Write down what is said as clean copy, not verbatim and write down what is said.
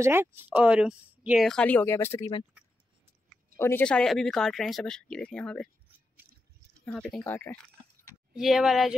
हैं और ये खाली हो गया बस तकरीबन। और नीचे सारे अभी भी काट रहे हैं सब। ये देखें यहाँ पे कहीं काट रहे हैं। ये वाला जो।